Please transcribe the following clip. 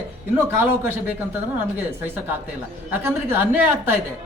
ಇನ್ನೂ ಕಾಲಾವಕಾಶ ಬೇಕಂತಂದ್ರೆ ನಮಗೆ ಸಹಿಸೋಕ್ಕಾಗ್ತಾ ಇಲ್ಲ. ಯಾಕಂದ್ರೆ ಈಗ ಅನ್ಯಾಯ ಆಗ್ತಾ ಇದೆ.